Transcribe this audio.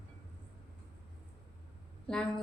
ล้างมื